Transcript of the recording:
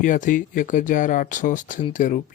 રૂપિયાથી 1870 રૂપિયા.